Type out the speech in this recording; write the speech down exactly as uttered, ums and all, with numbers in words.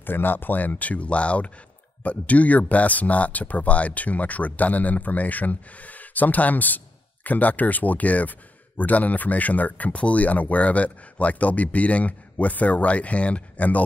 They're not playing too loud, but do your best not to provide too much redundant information. Sometimes conductors will give redundant information, they're completely unaware of it. Like they'll be beating with their right hand and they'll